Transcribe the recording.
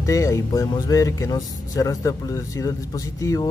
Ahí podemos ver que no se ha restablecido el dispositivo.